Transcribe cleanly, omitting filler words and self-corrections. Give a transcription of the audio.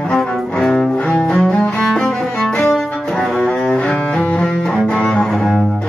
(no speech)